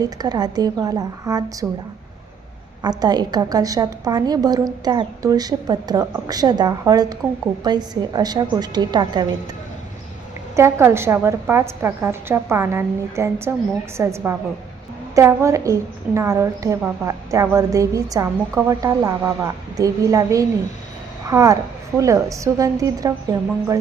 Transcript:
करा, देवाला हात जोडा. आता एका कलशात पाणी भरून त्यात तुळशीपत्र, अक्षदा, हळद कुंकू, पैसे अशा गोष्टी टाकावेत. त्या कलशावर 5 प्रकारच्या पानांनी त्यांचं मुख सजवावं. त्यावर एक नारळ ठेवावा. त्यावर देवीचा मुखवटा लावावा. देवीला वेणी, हार, फुलं, सुगंधी द्रव्य, मंगळ.